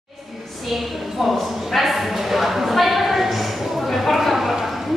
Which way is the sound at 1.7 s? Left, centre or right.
Centre.